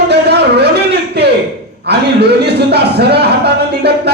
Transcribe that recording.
त्याच्यावर लोणी निघते आणि लोणी सुद्धा सरळ हाताने निघत नाही.